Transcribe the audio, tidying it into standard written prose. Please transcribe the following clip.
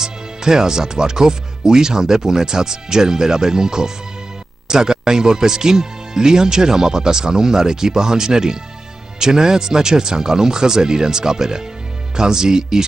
թե ազատ վարքով ու իր հանդեպ ունեցած ջերմ վերաբերմունքով։ Սակայն որպես կին Լիան չէր համապատասխանում Նարեկի պահանջներին։ Չնայած նա չէր ցանկանում խզել իրենց կապերը, քանզի իր